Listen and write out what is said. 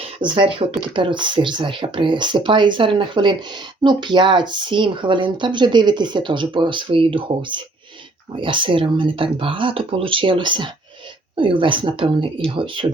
Зверху тут тепер от сир зверху присипаю і зараз на хвилин, ну, 5-7 хвилин, там вже дивитеся теж по своїй духовці. Ой, а сира в мене так багато вийшло. Ну і увесь, напевне, його сюди.